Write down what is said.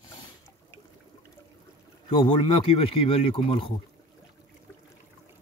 شوفوا الماء كيفاش كيبان لكم الخوت.